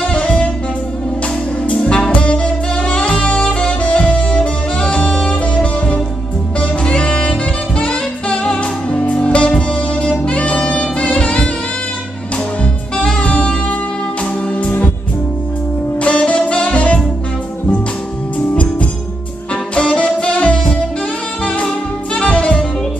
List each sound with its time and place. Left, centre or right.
0.1 s music: left
1.7 s saxophone: left
7.8 s music: left
12.9 s saxophone: left
16.0 s saxophone: left
19.7 s saxophone: left
22.2 s saxophone: left